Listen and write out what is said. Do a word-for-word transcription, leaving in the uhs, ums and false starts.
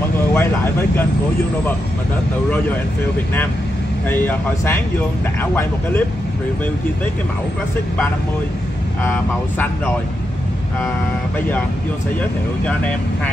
Mọi người quay lại với kênh của Dương Đô Vật, mình đến từ Royal Enfield Việt Nam. Thì hồi sáng Dương đã quay một cái clip review chi tiết cái mẫu Classic ba năm mươi à, màu xanh rồi. À, bây giờ Dương sẽ giới thiệu cho anh em hai.